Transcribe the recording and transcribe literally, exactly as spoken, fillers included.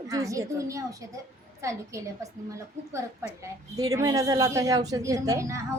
Juice हा, हे घेताय. दोन्ही औषधं चालू केल्यापासून मला खूप फरक पडलाय. दीड महिना झाला आता हे औषध घेताय? दीड महिना हा.